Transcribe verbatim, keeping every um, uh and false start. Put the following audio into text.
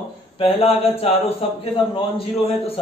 पहला, अगर चारों सबके सब नॉन जीरो है तो।